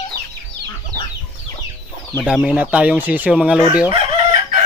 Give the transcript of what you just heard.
Madami na tayong sisiw mga lodi oh.